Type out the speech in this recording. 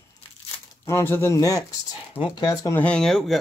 On to the next. Well, cat's coming to hang out. We got